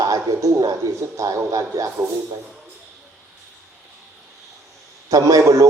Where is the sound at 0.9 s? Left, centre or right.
Right.